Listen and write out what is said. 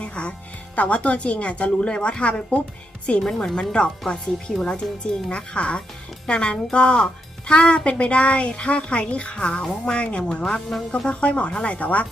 คะ แต่ว่าตัวจริงอ่ะจะรู้เลยว่าทาไปปุ๊บ สีมันเหมือนมัน drop กว่าสีผิวแล้วจริง ๆนะคะ ดังนั้นก็ถ้าเป็นไปได้ถ้าใครที่ขาวมากๆเนี่ยหมวยว่ามันก็ไม่ค่อยเหมาะเท่าไหร่แต่ว่า